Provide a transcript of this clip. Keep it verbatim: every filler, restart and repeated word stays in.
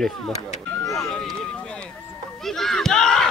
Chyba.